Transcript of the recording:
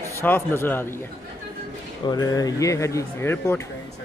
साफ नज़र आ रही है। और ये है जी एयरपोर्ट।